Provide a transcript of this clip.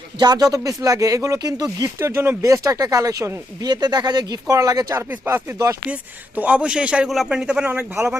যার যত পিস লাগে। এগুলো কিন্তু গিফটের জন্য বেস্ট একটা কালেকশন। বিয়েতে দেখা যায় গিফট করা লাগে 4 piece, 5 piece, 10 piece. তো অবশ্যই এই শাড়িগুলো আপনারা নিতে পারেন, অনেক ভালো।